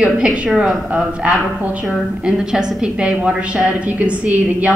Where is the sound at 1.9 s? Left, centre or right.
Centre.